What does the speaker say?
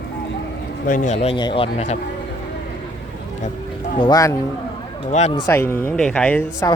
รอยเนื้อรอยใหญ่อ่อนนะครับ ครับเมื่อวานใส่นี่ยังได้ขาย